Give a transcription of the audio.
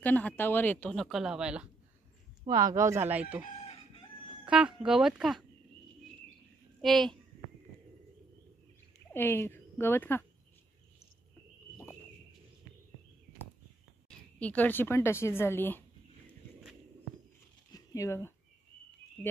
हातावर येतो नख लावायला, व आगाव झाला तो. खा गवत खा, ए ए गवत खा. इकडची पण तशीच झाली आहे. हे बघा.